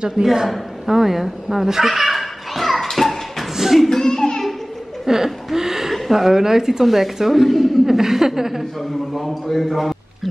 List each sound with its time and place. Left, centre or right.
0.2 s speech: centre
1.7 s a sound: centre
3.5 s a sound: centre
3.9 s music: centre
5.0 s a sound: centre
6.1 s speech: centre
7.4 s a man's voice: centre
7.8 s speech: centre
9.5 s a man's voice: centre